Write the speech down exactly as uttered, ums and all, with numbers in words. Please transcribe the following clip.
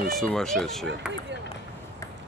Сумасшедшие.